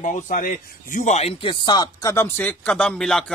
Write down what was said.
बहुत सारे युवा इनके साथ कदम से कदम मिलाकर।